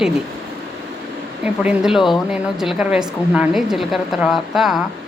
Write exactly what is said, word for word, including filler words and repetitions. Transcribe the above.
ఇది ఇప్పుడు ఇందులో నేను జీలకర్ర వేసుకుంటున్నాను అండి. జీలకర్ర తర్వాత.